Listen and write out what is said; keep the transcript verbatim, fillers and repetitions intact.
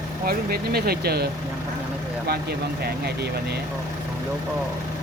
พลอยรุ่งเพชรนี่ไม่เคยเจอ ยังครับยังไม่เคยครับ วางเกมวางแผนไงดีวันนี้ ก็สองยกก็